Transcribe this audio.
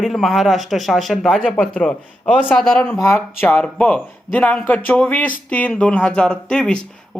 महाराष्ट्र शासन राजपत्र असाधारण भाग 4 ब दिनांक 24/3/2023.